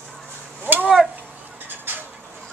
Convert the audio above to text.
Forward.